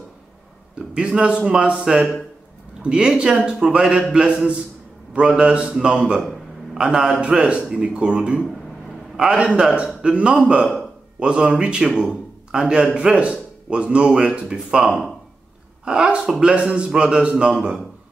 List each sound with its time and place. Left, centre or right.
0.7 s a man's voice: centre
6.2 s a sound: centre
6.8 s a man's voice: centre